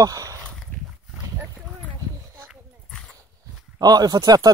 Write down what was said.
Ja, vi får tvätta.